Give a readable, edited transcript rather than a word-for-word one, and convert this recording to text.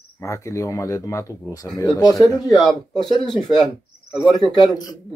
Mas aquele homem ali é do Mato Grosso, é melhor. Ele pode ser do diabo, pode ser dos infernos. Agora que eu quero.